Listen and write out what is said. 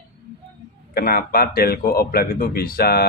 Kenapa Delco Oblak itu bisa